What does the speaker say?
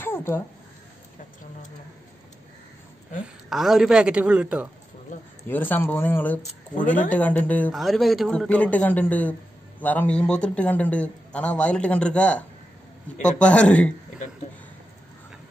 ആ ഒരു packet full കിട്ടോ? ഈ ഒരു സംഭവം നിങ്ങൾ കുഴിയിലിട്ട് കണ്ടിട്ടുണ്ട്, ആ ഒരു പാക്കറ്റ് ഫുള്ള് കുപ്പിയിലിട്ട് കണ്ടിട്ടുണ്ട്, വേറെ മീൻ പോത്തിട്ട് കണ്ടിട്ടുണ്ട്, ആണാ വായിലിട്ട് കണ്ടിരിക്കാ. ഇപ്പൊ പാரு.